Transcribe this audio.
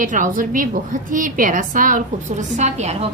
Trouser भी बहुत ही प्यारा सा और खूबसूरत सा तैयार हो।